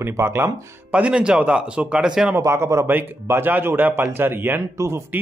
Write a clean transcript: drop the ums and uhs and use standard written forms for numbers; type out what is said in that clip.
பண்ணி பார்க்கலாம். 15வதா ஸோ கடைசியாக நம்ம பார்க்க போகிற பைக் பஜாஜோட பல்சர் N250.